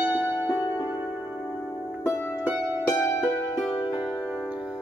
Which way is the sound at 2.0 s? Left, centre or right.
Left.